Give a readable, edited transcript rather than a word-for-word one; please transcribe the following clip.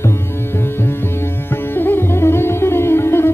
(no speech)